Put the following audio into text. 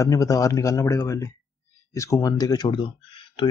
नहीं पता, आर निकालना पड़ेगा पहले, इसको 1 देकर छोड़ दो। तो।